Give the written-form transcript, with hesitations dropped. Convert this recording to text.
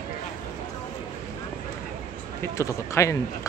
ペットとか飼え